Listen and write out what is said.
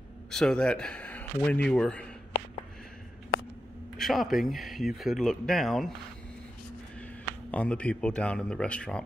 So that when you were shopping, you could look down on the people down in the restaurant.